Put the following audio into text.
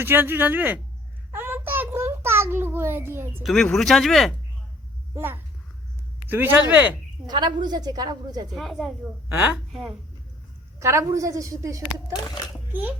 চাঁচবে? আমার তো একদম তাগলু করে দিয়েছে। তুমি ভুরু চাঁচবে? না। তুমি চাঁচবে? কারা ভুরু আছে? কারা ভুরু আছে? হ্যাঁ, চাচবো। হ্যাঁ। হ্যাঁ। কারা ভুরু আছে সুতীর্থ? কি?